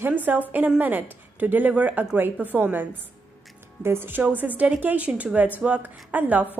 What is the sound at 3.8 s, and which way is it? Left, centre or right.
Speech, right.